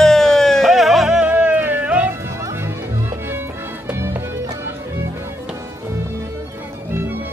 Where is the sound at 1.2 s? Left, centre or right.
Right.